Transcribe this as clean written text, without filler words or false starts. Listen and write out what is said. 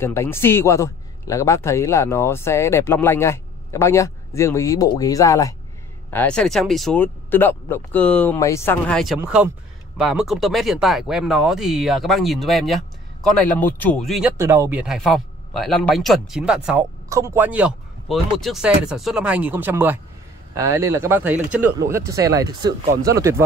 Cần đánh xi qua thôi là các bác thấy là nó sẽ đẹp long lanh ngay các bác nhá. Riêng với bộ ghế da này. Đấy, xe được trang bị số tự động, động cơ máy xăng 2.0 và mức công tơ mét hiện tại của em nó thì các bác nhìn giúp em nhé. Con này là một chủ duy nhất từ đầu biển Hải Phòng. Đấy, lăn bánh chuẩn 9,6 vạn, không quá nhiều với một chiếc xe được sản xuất năm 2010. Đấy, nên là các bác thấy là chất lượng nội thất chiếc xe này thực sự còn rất là tuyệt vời.